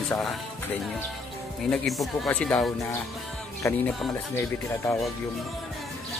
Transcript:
Sa venue. May nag-info po kasi daw na kanina pang alas 9 tinatawag yung